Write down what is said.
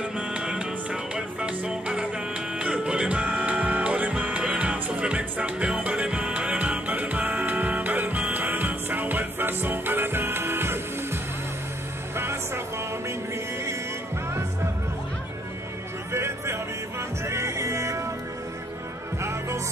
Ça ouais façon Aladdin. Oh les mains, oh les mains, sauf le mec ça fait on bat les mains. Balmain, Balmain, ça ouais façon Aladdin. Passe avant minuit, je vais te faire vivre un dream. Avant.